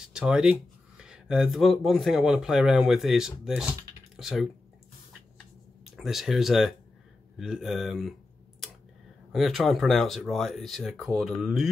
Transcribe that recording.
Tidy. The one thing I want to play around with is this. So this here is a, I'm going to try and pronounce it right. It's called a